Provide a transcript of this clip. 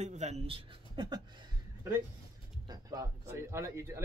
Revenge. Ready? Right, so I'll let you.